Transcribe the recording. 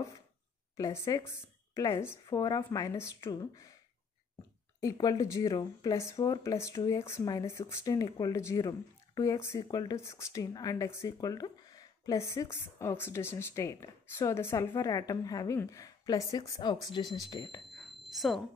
Plus x plus 4 of minus 2 equal to 0 plus 4 plus 2x minus 16 equal to 0, 2x equal to 16 and x equal to plus 6 oxidation state. So the sulfur atom having plus 6 oxidation state. So